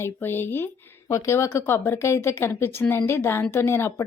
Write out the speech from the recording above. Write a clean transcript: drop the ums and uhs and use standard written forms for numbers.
అయిపోయాయి. ఒకే ఒక కొబ్బరికాయ అయితే కనిపించిందండి. దాంతో నేను అప్పుడు.